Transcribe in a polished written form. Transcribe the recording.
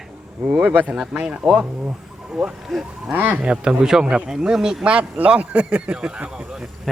โอ้ยบ่ถนัดไหมนะโอ้ โอ้ มา นี่ครับท่านผู้ชมครับ ให้มือมิกมาลอง